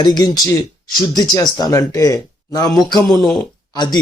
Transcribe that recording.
కరిగించి శుద్ధి చేస్తానంటే నా ముఖమును అది.